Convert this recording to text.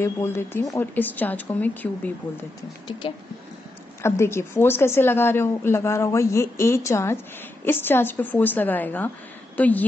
बोल देती हूँ और इस चार्ज को मैं QB बोल देती हूँ, ठीक है। अब देखिए फोर्स कैसे लगा रहा होगा, ये A charge इस चार्ज पे फोर्स लगाएगा तो ये।